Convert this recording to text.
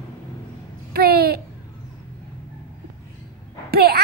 B. B.